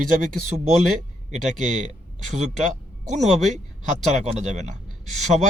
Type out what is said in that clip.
কিছু বলে এটাকে সুযোগটা কোনোভাবেই হাতছাড়া করা যাবে না। সবাই।